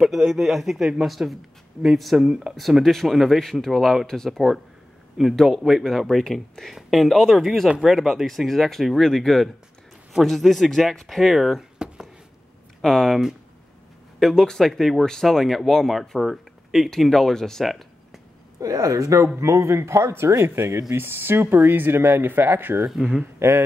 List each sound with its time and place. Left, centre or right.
0.3 s speech: centre
2.1 s speech: centre
2.8 s speech: centre
12.8 s speech: centre
14.2 s speech: centre
17.6 s a sound: centre
18.7 s speech: right
19.2 s speech: right
23.0 s speech: right
23.4 s speech: right